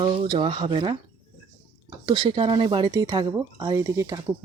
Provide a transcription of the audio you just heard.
যাওয়া হবে না, তো সে কারণে বাড়িতেই থাকবো। আর এইদিকে কাকু।